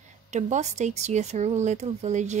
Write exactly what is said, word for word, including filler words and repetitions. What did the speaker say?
The bus takes you through little villages.